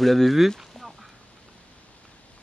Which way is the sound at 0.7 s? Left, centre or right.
Centre.